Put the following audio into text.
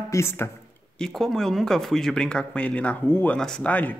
Pista. E como eu nunca fui de brincar com ele na rua, na cidade,